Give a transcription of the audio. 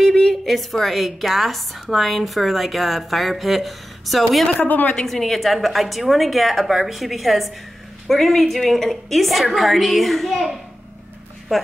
Baby is for a gas line for like a fire pit. So we have a couple more things we need to get done, but I do want to get a barbecue because we're going to be doing an Easter party. What?